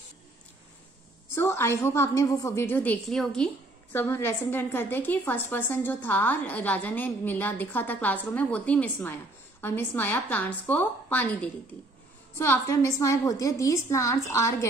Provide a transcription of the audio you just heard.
So I hope आपने वो video देख ली होगी। सो अब हम लेसन टर्न करते हैं कि फर्स्ट पर्सन जो था राजा ने मिला दिखा था क्लासरूम में, वो थी मिस माया, और मिस माया प्लांट्स को पानी दे रही थी। So after miss माया बोलती है these plants are.